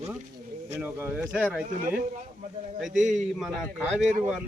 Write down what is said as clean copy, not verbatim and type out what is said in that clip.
నేను ఒక వ్యవసాయ రైతుని. అయితే ఈ మన కావేరి వాళ్ళు.